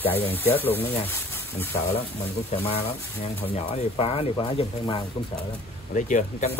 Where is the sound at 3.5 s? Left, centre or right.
Left.